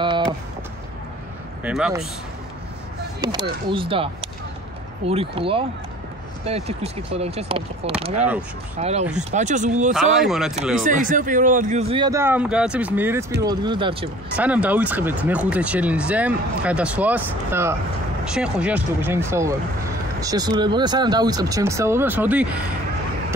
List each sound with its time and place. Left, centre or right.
1.6 s speech: centre
3.2 s a man's voice: centre
9.9 s speech: centre
10.8 s a man's voice: right
14.3 s a man's voice: centre